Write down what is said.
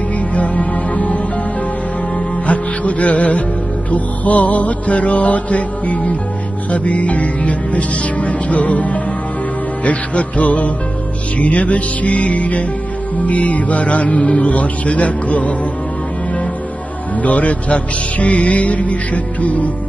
حک شده تو خاطرات این قبیله اسم تو، عشق تو سینه به سینه می‌برن قاصدکا، داره تکثیر می‌شه تو.